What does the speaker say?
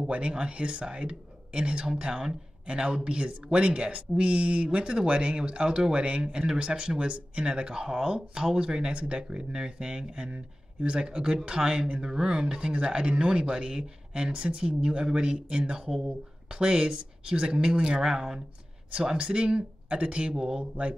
Wedding on his side in his hometown, and I would be his wedding guest. We went to the wedding. It was outdoor wedding, and the reception was in a hall. The hall was very nicely decorated and everything, and it was like a good time in the room. The thing is that I didn't know anybody, and since he knew everybody in the whole place, he was like mingling around. So I'm sitting at the table, like